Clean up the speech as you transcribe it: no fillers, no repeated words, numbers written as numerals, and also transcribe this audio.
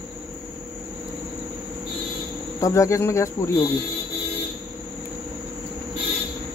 तब जाके इसमें गैस पूरी होगी।